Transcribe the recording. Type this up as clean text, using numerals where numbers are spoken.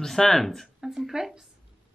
Some sand. And some clips.